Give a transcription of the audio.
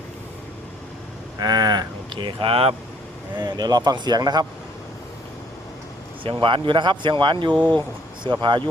โอเคครับเดี๋ยวเราฟังเสียงนะครับ เสียงหวานอยู่นะครับ เสียงหวานอยู่เสื้อผ้าอยู่